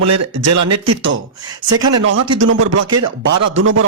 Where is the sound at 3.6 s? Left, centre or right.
Right.